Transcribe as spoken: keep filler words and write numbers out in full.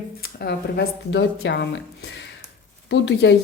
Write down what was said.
привести до тями. Буду я